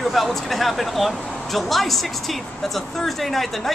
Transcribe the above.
About what's going to happen on July 16th. That's a Thursday night, the night